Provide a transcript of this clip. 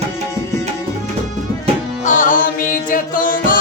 আমি যে তোমার।